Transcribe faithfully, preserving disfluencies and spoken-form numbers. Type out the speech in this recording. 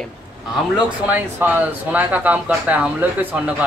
हम लोग सोना सोना का काम करता है, हम लोग के स्वर्णकार।